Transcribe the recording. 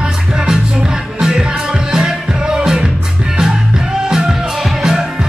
So I can get out and let go.